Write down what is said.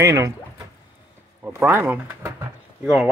Paint them or prime them. You're going to